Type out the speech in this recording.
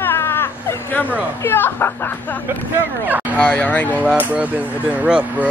Cut the camera off. Cut the camera off. All right, you all, I ain't going to lie, bro. It been rough, bro.